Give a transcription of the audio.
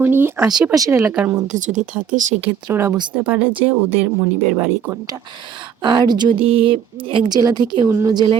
উনি আশেপাশের এলাকার মধ্যে যদি থাকে সেক্ষেত্রে ওরা বুঝতে পারে যে ওদের মনিবের বাড়ি কোনটা। আর যদি এক জেলা থেকে অন্য জেলায়।